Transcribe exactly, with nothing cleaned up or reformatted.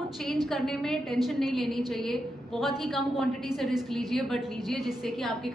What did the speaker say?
Change करने में tension नहीं लेनी चाहिए। बहुत ही कम क्वांटिटी से रिस्क लीजिए, बट लीजिए, जिससे कि आपके।